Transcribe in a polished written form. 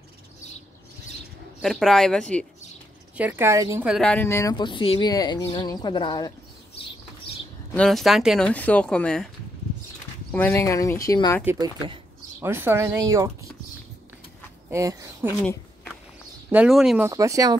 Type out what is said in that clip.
Per privacy cercare di inquadrare il meno possibile e di non inquadrare, nonostante non so come vengano i miei filmati, poiché ho il sole negli occhi e quindi dall'Unimog passiamo